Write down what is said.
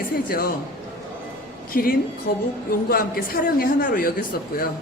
새죠. 기린, 거북, 용과 함께 사령의 하나로 여겼었고요.